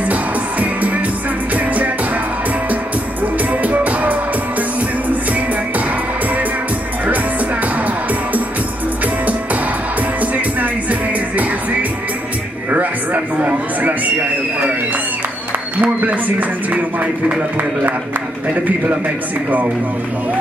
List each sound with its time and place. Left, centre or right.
0.1 s music: right
3.6 s music: right
9.0 s music: right
12.7 s a sound: right
15.8 s a sound: right
18.5 s a man's voice: right